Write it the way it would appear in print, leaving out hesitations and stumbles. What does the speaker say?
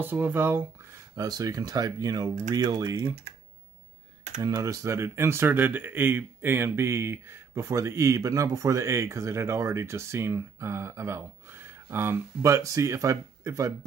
Also a vowel. So you can type, you know, really, and notice that it inserted A and B before the E, but not before the A because it had already just seen a vowel. But see, if I